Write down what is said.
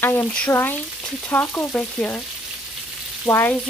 I am trying to talk over here. Why is